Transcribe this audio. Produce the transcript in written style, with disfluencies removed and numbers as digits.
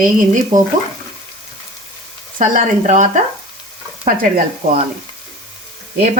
వేగింది పోపు. చల్లారిన తర్వాత పచ్చడి కలుపుకోవాలి. ఏ